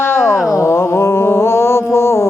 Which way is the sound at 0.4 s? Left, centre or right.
Left.